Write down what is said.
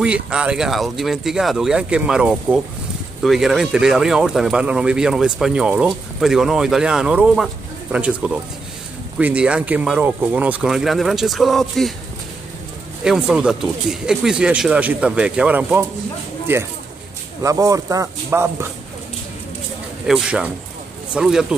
Qui, ah regà, ho dimenticato che anche in Marocco, dove chiaramente per la prima volta mi parlano, mi pigliano per spagnolo, poi dico no, italiano, Roma, Francesco Totti. Quindi anche in Marocco conoscono il grande Francesco Totti. E un saluto a tutti. E qui si esce dalla città vecchia, guarda un po', tiè, la porta, bab, e usciamo. Saluti a tutti.